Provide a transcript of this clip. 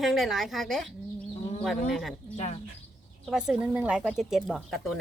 แฮงได้หลายคักเด้ ไว้บางแน่หั่น จ้ะ เพราะว่าซื้อ11หลายกว่า77บ่ กระตัว